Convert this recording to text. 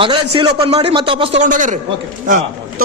ಆಗಲೇ seal open ಮಾಡಿ ಮತ್ತೆ ವಾಪಸ್ ತಗೊಂಡೋಗ್ರಿ.